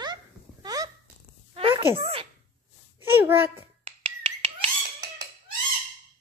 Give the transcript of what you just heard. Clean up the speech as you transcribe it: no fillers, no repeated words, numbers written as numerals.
Ruckus. Hey, Ruck.